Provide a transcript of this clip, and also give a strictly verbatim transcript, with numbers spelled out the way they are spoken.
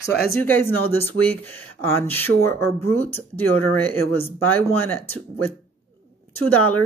So as you guys know, this week on Sure or Brut deodorant, it was buy one at two, with two dollars.